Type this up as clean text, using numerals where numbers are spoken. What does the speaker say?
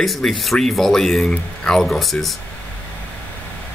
Basically three volleying Algoses.